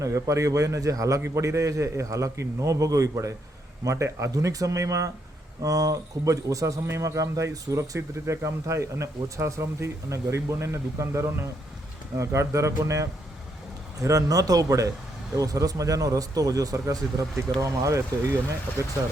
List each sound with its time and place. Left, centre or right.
0.0 s speech: right
4.3 s speech: right
5.6 s speech: right
6.8 s speech: right